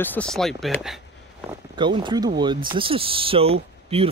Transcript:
Just a slight bit. Going through the woods. This is so beautiful.